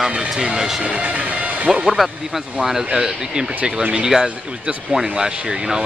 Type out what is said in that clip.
Dominant team next year. What about the defensive line in particular? I mean, you guys, it was disappointing last year, you know.